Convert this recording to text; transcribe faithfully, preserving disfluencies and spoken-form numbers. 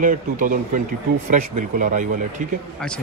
है दो हज़ार बाईस फ्रेश बिल्कुल अराइवल है, ठीक है। अच्छा।